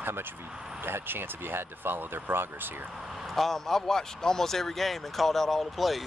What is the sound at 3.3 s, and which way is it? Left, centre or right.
Speech, centre.